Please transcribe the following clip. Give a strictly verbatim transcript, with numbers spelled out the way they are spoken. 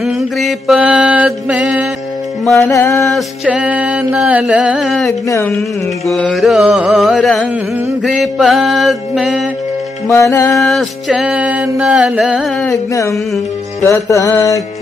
अङ्घ्रिपद्मे मनश्च न लग्नं गुरोरङ्घ्रिपद्मे मनश्च न लग्नं ततः।